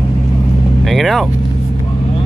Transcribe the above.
Hanging out.